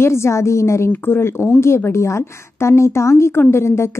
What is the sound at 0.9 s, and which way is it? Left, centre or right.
A woman's voice, left.